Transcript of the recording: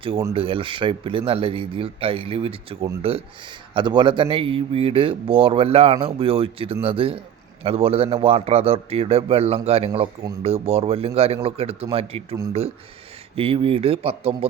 കൊണ്ട് എൽ ഷേപ്പിൽ നല്ല രീതിയിൽ ടൈല് വിരിച്ചുകൊണ്ട്, അതുപോലെ തന്നെ ഈ വീട് ബോർവെല്ലാണ് ഉപയോഗിച്ചിരുന്നത്. അതുപോലെ തന്നെ വാട്ടർ അതോറിറ്റിയുടെ വെള്ളം കാര്യങ്ങളൊക്കെ ഉണ്ട്. ബോർവെല്ലും കാര്യങ്ങളൊക്കെ എടുത്തു മാറ്റിയിട്ടുണ്ട്. ഈ വീട് 19.